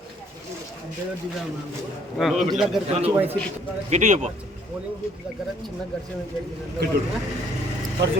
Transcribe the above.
ఇంటి దగ్గరకు వచ్చి YCP polling booth దగ్గర చిన్న ఘర్షణ జరిగినందువలన.